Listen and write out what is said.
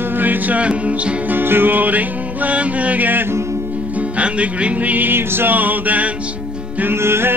Returns to old England again, and the green leaves all dance in the